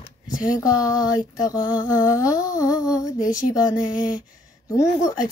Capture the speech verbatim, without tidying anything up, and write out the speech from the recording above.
제가 이따가 네 시 반에 농구, 아니,